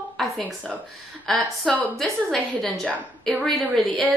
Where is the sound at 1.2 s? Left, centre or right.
Centre.